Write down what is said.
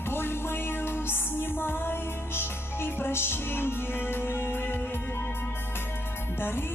Боль мою снимаешь и прощение даришь.